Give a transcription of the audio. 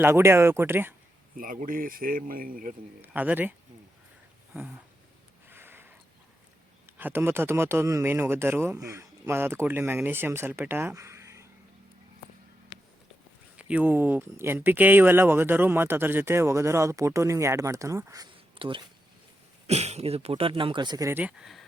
ಲಾಗುಡಿ ಯಾವ್ಯಾವ ಕೊಟ್ರಿ? ಲಾಗುಡಿ ಸೇಮ್ ಹಿಂಗೆ ಹೇಳ್ತೀನಿ. ಅದ ರೀ. ಹಾಂ, 19 19 ಒಂದು ಮೇನ್ ಒಗದರು. ಮತ್ತು ಅದು ಕೂಡಲೇ ಮ್ಯಾಗ್ನೀಷಿಯಮ್ ಸಲ್ಫೇಟ, ಇವು NPK ಇವೆಲ್ಲ ಒಗದರು. ಮತ್ತು ಅದ್ರ ಜೊತೆ ಒಗದರು. ಅದು ಫೋಟೋ ನಿಮ್ಗೆ ಆ್ಯಡ್ ಮಾಡ್ತಾನು ತೋರಿ. ಇದು ಫೋಟೋ ನಮ್ಗೆ ಕಳ್ಸಕ್ರಿ ರೀ.